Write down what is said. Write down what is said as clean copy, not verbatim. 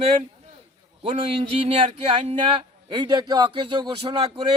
কোনো ইঞ্জিনিয়ারকে আইন না, এইটাকে অকেজো ঘোষণা করে।